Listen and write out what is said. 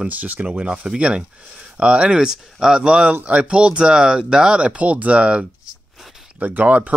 Just going to win off the beginning. Anyways, I pulled that. I pulled the God.